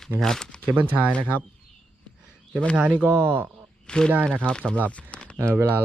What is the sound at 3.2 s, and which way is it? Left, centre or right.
Speech, right.